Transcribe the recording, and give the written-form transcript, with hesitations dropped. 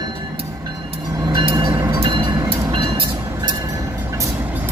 (no speech)